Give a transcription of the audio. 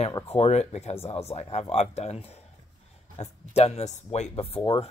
Didn't record it because I was like, I've done this weight before.